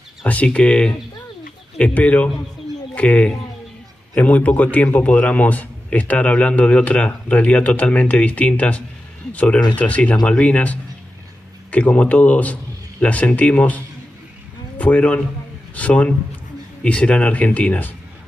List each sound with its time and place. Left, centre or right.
0.2 s a man's voice: centre